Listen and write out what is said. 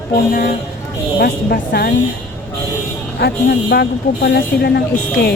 Po na basbasan. At nagbago po pala sila ng schedule.